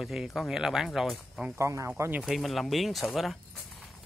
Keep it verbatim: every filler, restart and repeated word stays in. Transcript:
Thì có nghĩa là bán rồi. Còn con nào có nhiều khi mình làm biến sữa đó.